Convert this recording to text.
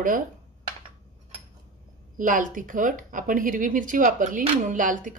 लाल तिखट, आपण हिरवी मिरची वापरली म्हणून लाल तिखट.